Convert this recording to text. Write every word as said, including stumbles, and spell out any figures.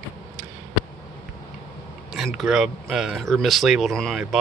Had grubbed uh, or mislabeled when I bought.